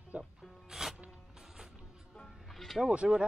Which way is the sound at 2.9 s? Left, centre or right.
Centre.